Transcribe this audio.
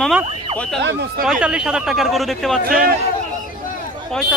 মামা 45,000 টাকার গরু দেখতে পাচ্ছেন।